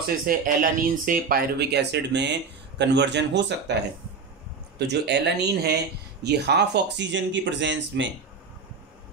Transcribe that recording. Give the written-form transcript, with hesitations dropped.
है, एलानिन से pyruvic acid में कन्वर्जन हो सकता है। तो जो एलानिन है ये हाफ ऑक्सीजन की प्रेजेंस में।